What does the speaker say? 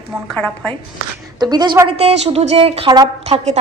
মন খারাপ হয়। তো বিদেশ বাড়িতে শুধু যে খারাপ থাকে।